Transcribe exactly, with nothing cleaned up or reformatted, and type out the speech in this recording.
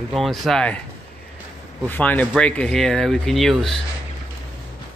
We go inside. We'll find a breaker here that we can use.